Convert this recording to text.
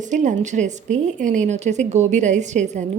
Lunch recipe నేను వచ్చేసి gobi rice చేశాను.